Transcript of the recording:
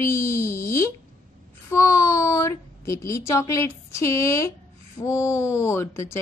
3, 4. કેટલી ચોકલેટ્સ છે? 4. તો.